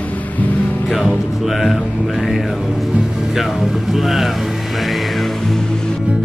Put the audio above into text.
Call the plowman. Call the plowman.